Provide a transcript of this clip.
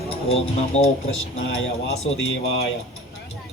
ಓಂ ನಮೋ ಕೃಷ್ಣಾಯ ವಾಸುದೇವಾಯ.